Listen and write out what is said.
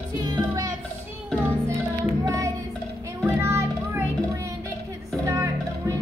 Too have shingles and arthritis, and when I break wind, it could start the wind.